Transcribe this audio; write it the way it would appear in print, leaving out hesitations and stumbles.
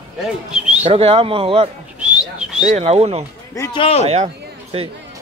Creo que ya vamos a jugar. Sí, en la 1. ¡Bicho! Allá, sí.